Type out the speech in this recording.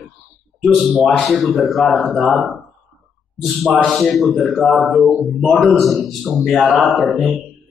जो उस मुआशरे को दरकार अकदार, जिस मुआशरे को दरकार जो मॉडल्स हैं, जिसको मेयारात कहते हैं।